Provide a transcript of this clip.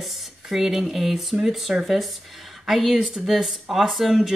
Creating a smooth surface. I used this awesome